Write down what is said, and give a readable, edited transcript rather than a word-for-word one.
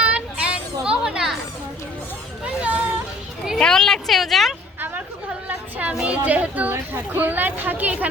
And Mohona. কেমন লাগছে উজান? আমার খুব ভালো লাগছে। আমি যেহেতু খুলনায় থাকি, এখানে।